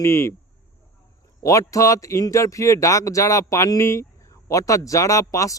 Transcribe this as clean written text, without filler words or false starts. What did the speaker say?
অর্থাৎ ইন্টারভিউয়ে ডাক যারা পাননি, অর্থাৎ যারা পাস।